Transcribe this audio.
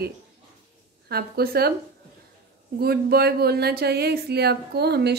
आपको सब good boy बोलना चाहिए, इसलिए आपको हमेशा।